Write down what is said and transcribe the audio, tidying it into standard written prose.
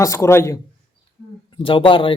असं करू आई, जाऊ 12.